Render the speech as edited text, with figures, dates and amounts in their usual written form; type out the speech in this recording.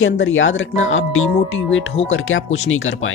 के अंदर याद रखना, आप डिमोटिवेट हो करके आप कुछ नहीं कर पाए।